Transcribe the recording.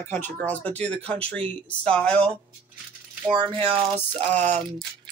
Country girls, but do the country style farmhouse.